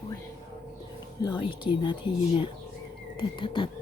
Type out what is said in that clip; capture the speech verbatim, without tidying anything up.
รออีกกี่นาทีเนี่ย แต่ถ้าตัด